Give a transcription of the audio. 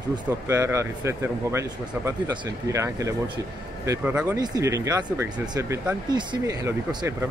Giusto per riflettere un po' meglio su questa partita, sentire anche le voci dei protagonisti. Vi ringrazio perché siete sempre in tantissimi e lo dico sempre.